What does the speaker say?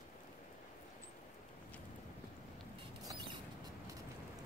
(no speech)